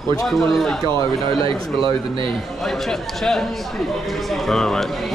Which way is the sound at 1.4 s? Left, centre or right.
Right.